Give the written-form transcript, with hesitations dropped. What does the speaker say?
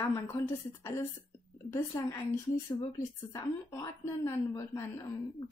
Ja, man konnte es jetzt alles bislang eigentlich nicht so wirklich zusammenordnen. Dann wollte mein